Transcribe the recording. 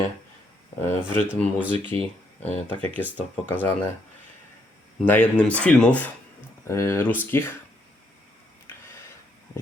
W rytm muzyki, tak jak jest to pokazane na jednym z filmów ruskich.